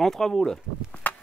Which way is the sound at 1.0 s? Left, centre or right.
Left.